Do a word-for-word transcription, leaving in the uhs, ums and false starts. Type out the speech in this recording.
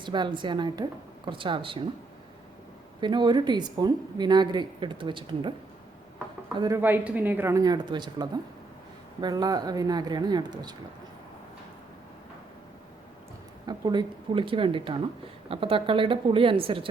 Balance ചെയ്യാനായിട്ട് കുറച്ച് ആവശ്യമാണ്. പിന്നെ ഒരു ടീസ്പൂൺ വിനാഗിരി എടുത്ത് വെച്ചിട്ടുണ്ട്. അതൊരു വൈറ്റ് വിനേഗറാണ് ഞാൻ എടുത്ത് വെച്ചിട്ടുള്ളത്. വെള്ള വിനാഗിരിയാണ് ഞാൻ എടുത്ത് വെച്ചിട്ടുള്ളത്. ആ പുളി പുളിക്ക് വേണ്ടിയിട്ടാണ്. അപ്പോൾ തക്കാളിയുടെ പുളി അനുസരിച്ച്.